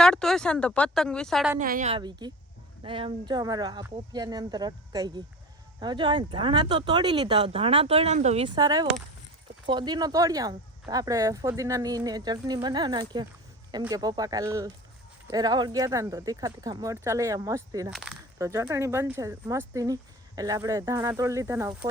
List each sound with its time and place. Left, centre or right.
0.0 s speech: centre
1.5 s a woman's voice: right; by 21.8 s centre